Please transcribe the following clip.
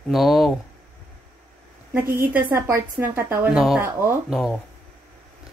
No. Nakikita sa parts ng katawan ng No. tao? No.